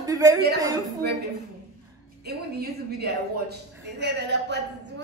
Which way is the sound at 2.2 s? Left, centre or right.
Right.